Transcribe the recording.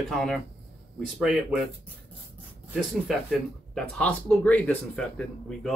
The counter, we spray it with disinfectant. That's hospital grade disinfectant. We go.